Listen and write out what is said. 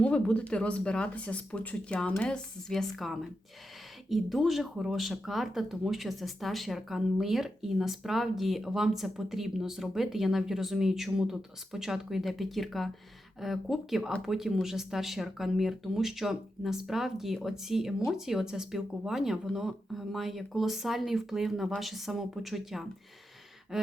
Ви будете розбиратися з почуттями, з зв'язками. І дуже хороша карта, тому що це старший аркан мир, і насправді вам це потрібно зробити. Я навіть розумію, чому тут спочатку йде п'ятірка кубків, а потім уже старший аркан мир, тому що насправді оці емоції, оце спілкування, воно має колосальний вплив на ваше самопочуття.